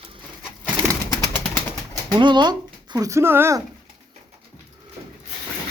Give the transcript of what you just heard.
Bu ne lan? Fırtına ha.